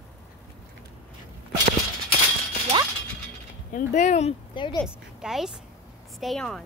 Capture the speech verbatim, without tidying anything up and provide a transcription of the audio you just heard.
Yeah. And boom, there it is. Guys, stay on.